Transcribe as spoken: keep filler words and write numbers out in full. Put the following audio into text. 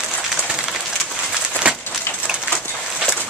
(no speech)